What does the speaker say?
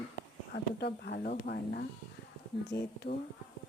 অতটা ভালো হয় না, যেহেতু।